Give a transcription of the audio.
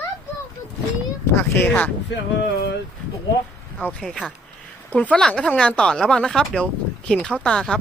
โอเคค่ะ Pour faire droit. โอเคค่ะ คุณฝรั่งก็ทำงานต่อระวังนะครับ เดี๋ยวหินเข้าตาครับ